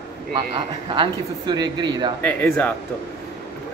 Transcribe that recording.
Ma anche sussurri e grida. Esatto.